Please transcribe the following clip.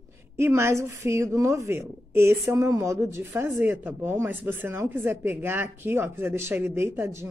E mais o fio do novelo. Esse é o meu modo de fazer, tá bom? Mas se você não quiser pegar aqui, ó, quiser deixar ele deitadinho.